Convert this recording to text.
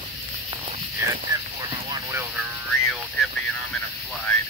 Yeah, 10-4, my one wheels are real tippy and I'm in a slide.